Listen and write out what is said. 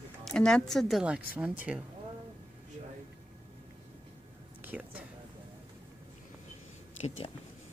And that's a deluxe one too. Cute. Good deal.